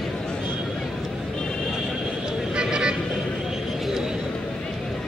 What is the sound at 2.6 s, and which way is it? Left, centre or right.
Vehicle, right.